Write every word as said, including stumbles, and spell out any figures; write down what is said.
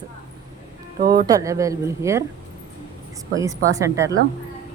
Total available here spa ఈ spa సెంటర్లో.